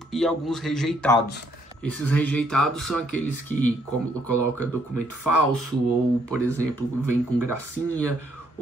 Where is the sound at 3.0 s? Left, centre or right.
Right.